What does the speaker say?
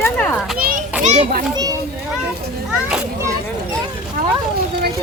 না।